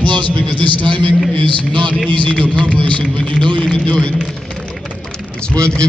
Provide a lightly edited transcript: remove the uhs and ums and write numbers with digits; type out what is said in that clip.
Applause, because this timing is not easy to accomplish, and when you know you can do it, it's worth giving.